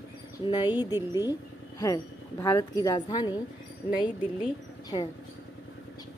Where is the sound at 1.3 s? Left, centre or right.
Centre.